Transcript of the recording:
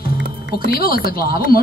Pokrivalo za glavu.